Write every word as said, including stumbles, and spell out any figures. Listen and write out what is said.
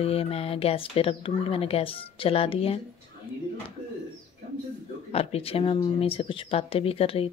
ये मैं गैस पे रख दूँगी, मैंने गैस जला दी है। और पीछे मैं मम्मी से कुछ बातें भी कर रही।